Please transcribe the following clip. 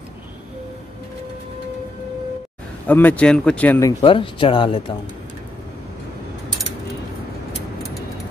अब मैं चेन को चेन रिंग पर चढ़ा लेता हूँ।